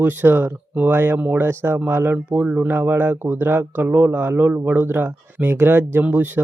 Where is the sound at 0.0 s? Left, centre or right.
Right.